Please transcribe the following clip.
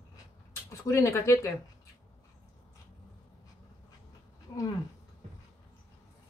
С куриной котлеткой.